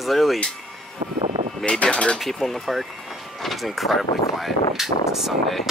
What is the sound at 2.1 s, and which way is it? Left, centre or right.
Speech, centre.